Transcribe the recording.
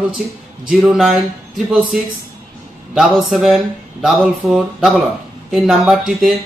বলছি, 09666774411 এই নাম্বারটিতে।